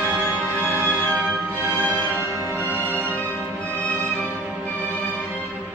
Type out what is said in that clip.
(no speech)